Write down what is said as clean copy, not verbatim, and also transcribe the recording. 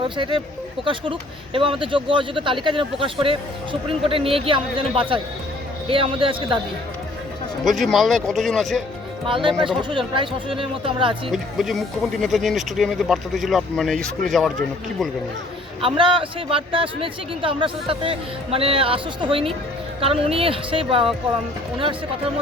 ওয়েবসাইটে প্রকাশ করুক এবং আমাদের যোগ্য অযোগ্য তালিকা যেন প্রকাশ করে সুপ্রিম কোর্টে নিয়ে গিয়ে আমাদের যেন বাঁচায়, এই আমাদের আজকে দাবি। বলছি, মালদায় কতজন আছে? মালদায় প্রায় 600 জন, প্রায় 600 জনের মতো আমরা আছি। বলছি, মুখ্যমন্ত্রী নেতাজি স্টেডিয়ামে বার্তা দিয়েছিল মানে স্কুলে যাওয়ার জন্য, কি বলবেন? আমরা সেই বার্তা শুনেছি, কিন্তু আমরা তাতে মানে আশ্বস্ত হইনি, কারণ উনি সেই ওনার সে কথার মধ্যে।